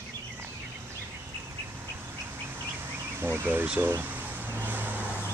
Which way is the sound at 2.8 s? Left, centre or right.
Right.